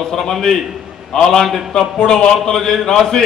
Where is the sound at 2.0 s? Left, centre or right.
Left.